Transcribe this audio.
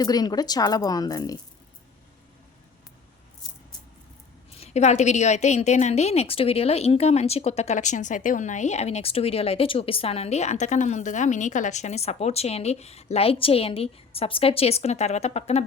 Green కూడా చాలా బాగుందండి. ఇవాళ వీడియో అయితే ఇంతేనండి. నెక్స్ట్ వీడియోలో ఇంకా మంచి కొత్త కలెక్షన్స్ అయితే ఉన్నాయి, అవి నెక్స్ట్ వీడియోలో అయితే చూపిస్తానండి. అంతకన్నా ముందుగా మినీ కలెక్షన్ని సపోర్ట్ చేయండి, లైక్ చేయండి, సబ్స్క్రైబ్ చేసుకున్న తర్వాత పక్కన.